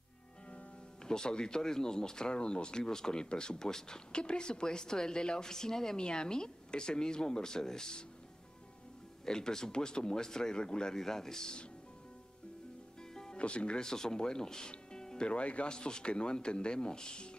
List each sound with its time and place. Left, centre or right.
1.0 s speech: centre
9.2 s speech: centre
13.1 s music: centre
13.4 s speech: left
13.7 s speech: centre